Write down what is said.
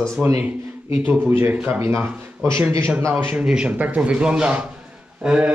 Zasłoni i tu pójdzie kabina 80 na 80. Tak to wygląda.